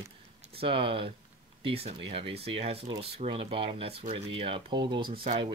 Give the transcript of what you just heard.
It's decently heavy. See, it has a little screw on the bottom. That's where the pole goes inside.